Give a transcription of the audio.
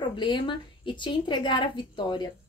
Problema e te entregar a vitória.